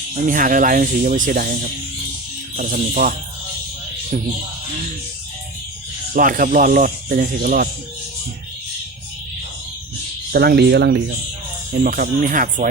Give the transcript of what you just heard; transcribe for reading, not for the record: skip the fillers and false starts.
มันมีฮากหลายๆ จังซี่อย่าไปเสียดายนะครับ ตัดส่ำนี้พอ รอดครับ รอด รอด เป็นจังซี่ก็รอด กำลังดี กำลังดีครับ เห็นบ่ครับ มันมีฮากฝอย